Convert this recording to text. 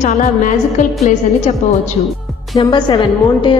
చాలా magical place అని చెప్పవచ్చు. Number 7, Monte.